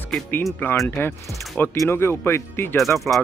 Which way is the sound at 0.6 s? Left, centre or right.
Left.